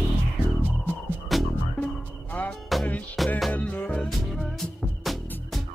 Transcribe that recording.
I can't stand the rain.